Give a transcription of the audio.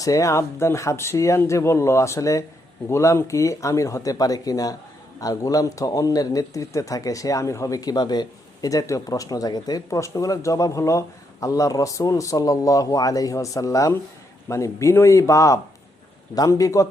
সে আবদান হাবশিয়ান যে বলল, আসলে গোলাম কি আমির হতে পারে কিনা, আর গোলাম তো অন্যের নেতৃত্বে থাকে, সে আমির হবে কিভাবে, এ জাতীয় প্রশ্ন জাগে। তো এই প্রশ্নগুলোর জবাব হলো আল্লাহর রসুল সাল্লাল্লাহু আলাইহি ওয়াসাল্লাম মানে বিনয়ী বাপ, দাম্ভিকতা।